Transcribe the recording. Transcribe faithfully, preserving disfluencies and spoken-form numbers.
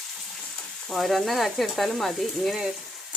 ഓരോന്ന് കാച്ചിയെടുത്താലും മതി. ഇങ്ങനെ.